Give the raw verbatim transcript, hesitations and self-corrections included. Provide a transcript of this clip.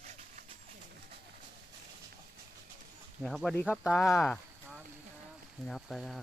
นี่ครับสวัสดีครับตา ครับ นี่ครับตา